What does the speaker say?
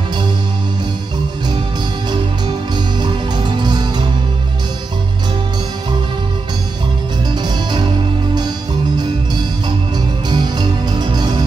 (no speech)